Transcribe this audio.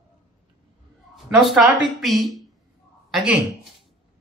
Now start with P again.